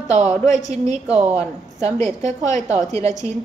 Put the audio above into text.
ต่อด้วยชิ้นนี้ก่อนสำเร็จค่อยๆต่อทีละชิ้น